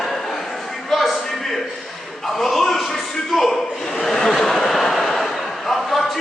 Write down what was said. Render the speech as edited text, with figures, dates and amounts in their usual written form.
Нифига себе! А малой уже седой. Там.